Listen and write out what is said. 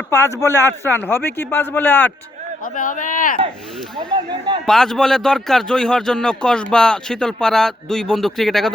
5 বলে 8 রান হবে কি? 5 বলে 8 হবে হবে। 5 বলে দরকার জয়ী হওয়ার জন্য কসবা শীতলপাড়া দুই বন্ধু ক্রিকেট একাদশ।